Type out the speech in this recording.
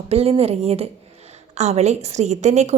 ഷോപ്പിൽ നിന്നിറങ്ങിയത്. അവളെ ശ്രീ തന്നെ.